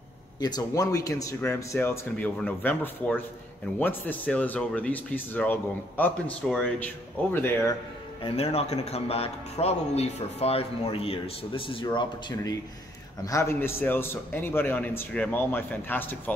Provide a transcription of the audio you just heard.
It's a 1-week Instagram sale. It's going to be over November 4th. And once this sale is over, these pieces are all going up in storage over there, and they're not going to come back probably for 5 more years. So this is your opportunity. I'm having this sale, so anybody on Instagram, all my fantastic followers,